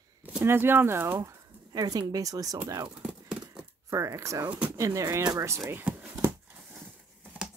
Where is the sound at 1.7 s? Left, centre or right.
Right.